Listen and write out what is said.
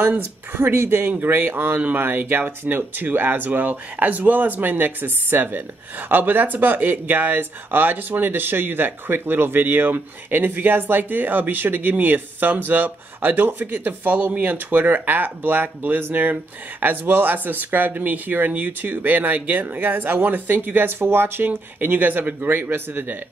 Runs pretty dang great on my Galaxy Note 2 as well as my Nexus 7. But that's about it, guys. I just wanted to show you that quick little video, and if you guys liked it, be sure to give me a thumbs up. Don't forget to follow me on Twitter at BlackBlizzner, as well as subscribe to me here on YouTube. And again, guys, I want to thank you guys for watching, and you guys have a great rest of the day.